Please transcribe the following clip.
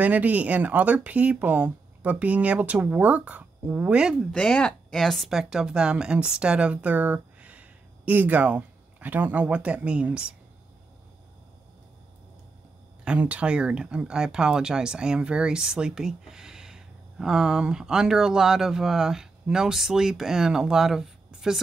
Divinity in other people, but being able to work with that aspect of them instead of their ego. I don't know what that means. I'm tired. I apologize. I am very sleepy. Under a lot of no sleep and a lot of physical